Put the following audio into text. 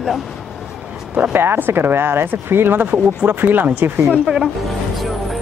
थोड़ा प्यार से करो यार, ऐसे फील, मतलब वो पूरा फील आना चाहिए, फील। फोन पकड़ो।